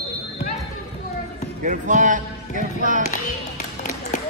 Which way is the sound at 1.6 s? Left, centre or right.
Right.